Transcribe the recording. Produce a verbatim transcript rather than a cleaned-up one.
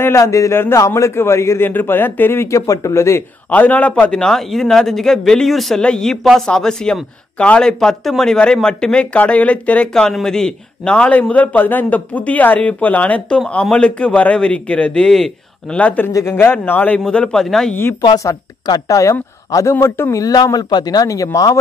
பதினேழாம் தேதியிலிருந்து அமலுக்கு வருகிறது என்று பார்த்தீங்கன்னா தெரிவிக்கப்பட்டுள்ளது. அதனால பார்த்தீங்கன்னா இது நல்லா தெரிஞ்சுக்க, வெளியூர் செல்ல இ பாஸ் அவசியம். காலை பத்து மணி வரை மட்டுமே கடைகளை திறக்க அனுமதி. நாளை முதல் பார்த்தீங்கன்னா இந்த புதிய அறிவிப்புகள் அனைத்தும் அமலுக்கு வரவிருக்கிறது. நல்லா தெரிஞ்சுக்கோங்க, நாளை முதல் பார்த்தீங்கன்னா இ பாஸ் கட்டாயம். அது மட்டும் இல்லாமல் பார்த்தீங்கன்னா நீங்கள் மாவட்ட